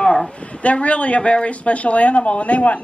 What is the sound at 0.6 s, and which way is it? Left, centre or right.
A woman's voice, left.